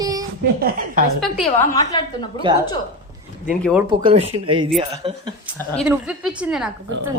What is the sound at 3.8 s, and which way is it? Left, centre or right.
A woman's voice, centre.